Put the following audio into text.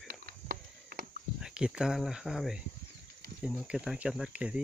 Aquí están las aves, sino que están que andar que.